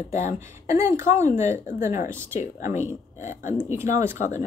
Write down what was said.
Them, and then calling the nurse too. I mean, you can always call the nurse.